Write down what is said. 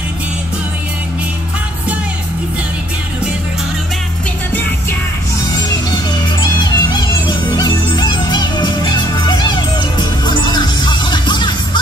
Warrior named Tom Sawyer. He floated down a river on a raft with a black guy. Hold on, hold on, hold on.